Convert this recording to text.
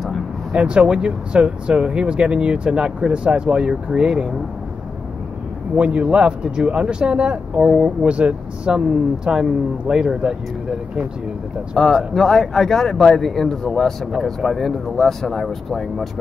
Time. And so when you so he was getting you to not criticize while you're creating. When you left, did you understand that, or was it some time later that it came to you that that's what was happening? No, I got it by the end of the lesson, because by the end of the lesson I was playing much